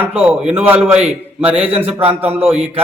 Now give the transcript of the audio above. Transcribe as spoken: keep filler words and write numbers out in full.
దాంట్లో ఇన్వాల్వ్ అయ్యి మరి ఏజెన్సీ ప్రాంతంలో ఈ.